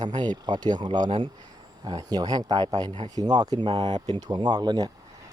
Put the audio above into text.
ทำให้ปอเทืองของเรานั้น เหี่ยวแห้งตายไปนะฮะคืองอกขึ้นมาเป็นถั่วงอกแล้วเนี่ย